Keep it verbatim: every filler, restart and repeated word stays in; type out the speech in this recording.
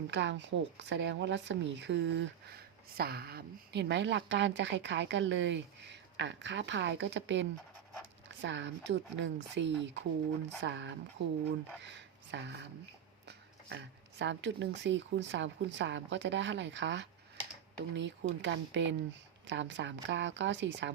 กลาง หก แสดงว่ารัศมีคือ สาม เห็นไหมหลักการจะคล้ายๆกันเลย อ่ะ ค่าพายก็จะเป็น สามจุดหนึ่งสี่ คูณ สาม คูณ สาม อ่ะ สามจุดหนึ่งสี่ คูณ สาม คูณ สาม ก็จะได้เท่าไหร่คะ ตรงนี้คูณกันเป็น สาม สาม เก้า เก้า สี่ สาม